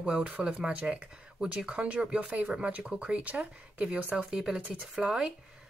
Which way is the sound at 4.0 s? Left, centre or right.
Right.